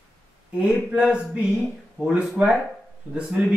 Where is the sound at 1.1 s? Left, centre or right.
Centre.